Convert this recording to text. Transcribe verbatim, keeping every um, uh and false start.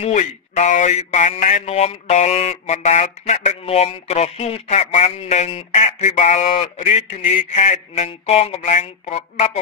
មួយ ដោយបានណែនាំដល់បណ្ដាថ្នាក់ដឹកនាំក្រសួងស្ថាប័ននិងអភិបាលរាជធានីខេត្តនិងកងកម្លាំងប្រដាប់។